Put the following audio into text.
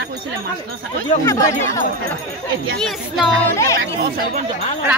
কৰিছিলে মাষ্টৰ চাকৰি। এতিয়া কৃষ্ণ দেই, কৃষ্ণ।